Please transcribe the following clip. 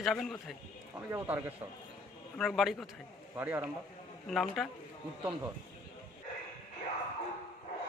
যাবেন কোথায়? আমি যাবো তারকেশ্বর। আপনার বাড়ি কোথায়? বাড়ি আরামবাগ। নামটা? উত্তম ধর।